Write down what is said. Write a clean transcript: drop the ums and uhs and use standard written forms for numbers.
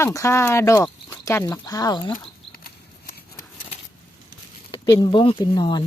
งคาดอกจันมะพร้าวเนาะ เป็นบ้งเป็นนอน